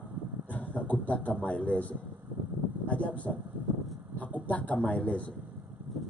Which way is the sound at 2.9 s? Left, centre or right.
Left.